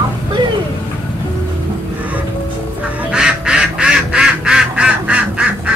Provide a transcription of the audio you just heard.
Apa?